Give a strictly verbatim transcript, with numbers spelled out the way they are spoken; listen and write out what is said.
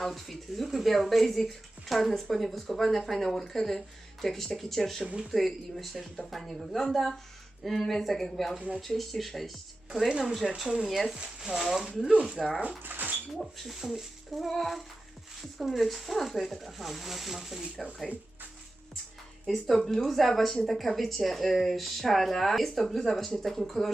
Outfit. Zwykły biały basic, czarne spodnie woskowane, fajne workery, czy jakieś takie cięższe buty i myślę, że to fajnie wygląda. Mm, Więc tak jak mówiłam, to na trzydzieści sześć. Kolejną rzeczą jest to bluza. O, wszystko mi... O, wszystko mi leci. Co ona tutaj tak? Aha, ona tu ma folikę, okej. Jest to bluza właśnie taka, wiecie, yy, szara. Jest to bluza właśnie w takim kolorze.